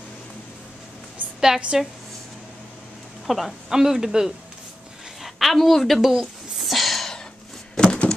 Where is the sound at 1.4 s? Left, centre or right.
Centre.